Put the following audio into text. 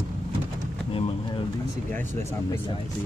Memang Heldi. Kasih guys, sudah sampai guys.